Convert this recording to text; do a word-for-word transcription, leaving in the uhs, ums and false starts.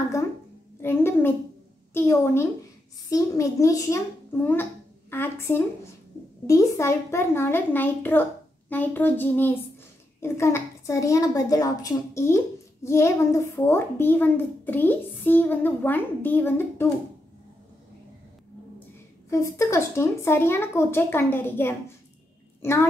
அகம், ரெண்டு methionine, C magnesium, மூணு auxin, D sulphur, நாலு நைட்ரோ நைட்ரோஜினேஸ். இதுக்கான சரியான பதில் ஆப்ஷன் இ. ஏ வந்து ஃபோர், பி வந்து த்ரீ, சி வந்து ஒன், டி வந்து two. Fifth question, சரியான கூற்றை கண்டறிக. நாலு.